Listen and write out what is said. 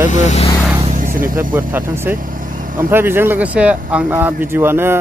जेब्लायबो इसोरनिफ्राय बोर थाथोंसै। ओमफ्राय बेजों लोगोसे आंना भिडिअआनो।